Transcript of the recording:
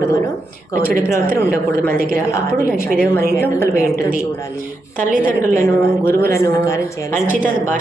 చెడు ప్రవర్తన ఉండకూడదు మన దగ్గర. అప్పుడు లక్ష్మీదేవి మన ఇంట్లో కొలువై ఉంటుంది. తల్లిదండ్రులను, గురువులను అనుచిత భాష.